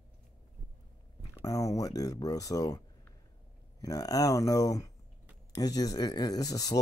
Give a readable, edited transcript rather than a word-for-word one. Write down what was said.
I don't want this, bro. So, you know, I don't know. It's just, it's a slow.